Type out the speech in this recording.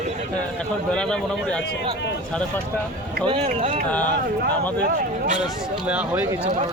হ্যাঁ, এখন বেলাটা মোটামুটি আছে 5:30 হয়, আর আমাদের মানে নেওয়া হয়ে গেছে মোটামুটি।